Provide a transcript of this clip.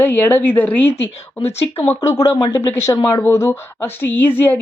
ಎಡವಿದ ರೀತಿ ಒಂದು ಚಿಕ್ಕ ಮಕ್ಕಳು ಕೂಡ ಮಲ್ಟಿಪ್ಲಿಕೇಶನ್ ಮಾಡ್ಬೋದು, ಅಷ್ಟು ಈಸಿಯಾಗಿ.